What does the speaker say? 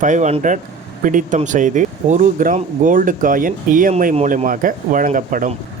500 பிடித்தம் செய்து 1 gram gold coin EMI மூலமாக வழங்கப்படும்.